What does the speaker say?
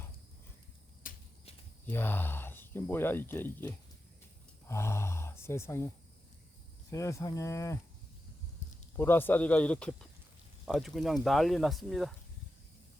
이야, 이게 뭐야, 이게. 아, 세상에, 세상에 보라싸리가 이렇게 아주 그냥 난리 났습니다.